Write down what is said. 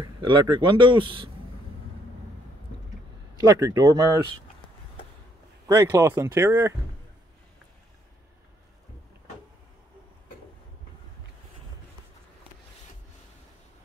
Electric windows, electric door mirrors, grey cloth interior.